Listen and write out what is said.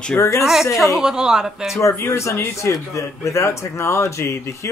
We were gonna say I have trouble with a lot of things. To our viewers on YouTube that without technology, the